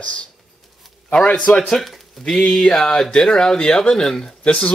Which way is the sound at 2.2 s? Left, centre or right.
Left.